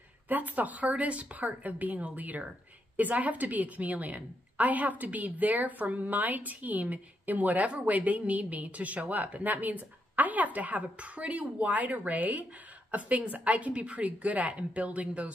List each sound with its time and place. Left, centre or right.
0.3 s a woman's voice: right